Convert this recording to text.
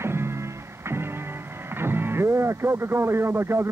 Yeah, Coca-Cola here on the Cosby.